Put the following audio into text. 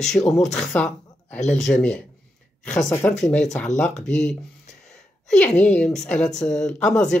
شي أمور تخفى على الجميع، خاصة فيما يتعلق ب يعني مسألة الأمازيغ.